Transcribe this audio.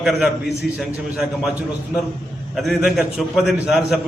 గారు బీసీ సంక్షేమ శాఖ మంత్రులు వస్తున్నారు. అదేవిధంగా చొప్పదండి శాసనసభ్యులు.